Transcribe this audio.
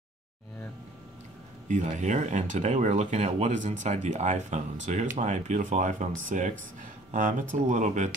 Eli here, and today we are looking at what is inside the iPhone. So here's my beautiful iPhone 6. It's a little bit